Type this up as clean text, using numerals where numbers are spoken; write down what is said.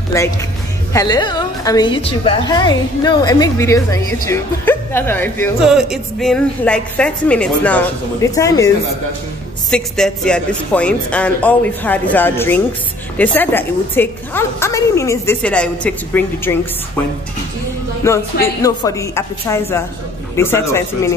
Like, hello, I'm a YouTuber. Hi. No, I make videos on YouTube. That's how I feel. So it's been like 30 minutes now. The time is 6:30 at this point, and all we've had is our drinks. They said that it would take, how many minutes they said that it would take to bring the drinks? 20. No, for the appetizer. They said 20 minutes.